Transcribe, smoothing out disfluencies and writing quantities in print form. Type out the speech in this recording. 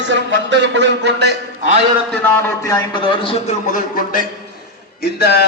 வந்தது முதல் கொண்டே 1450 வருஷங்கள் முதல் கொண்டே இந்த